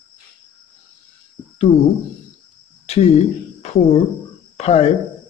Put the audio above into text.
2, 3, 4, 5.